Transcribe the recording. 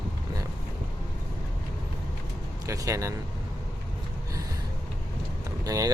นะครับ ก็แค่นั้น ยังไง